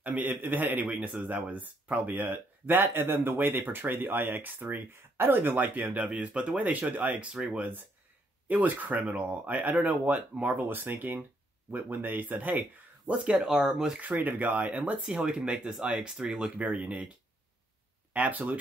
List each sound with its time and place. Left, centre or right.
0.0 s speech: right
5.9 s speech: centre
8.5 s speech: right
13.2 s speech: centre
14.0 s speech: right
16.6 s speech: right
18.1 s speech: right